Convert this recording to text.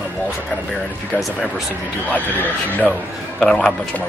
My walls are kind of barren. If you guys have ever seen me do live videos, you know that I don't have much on my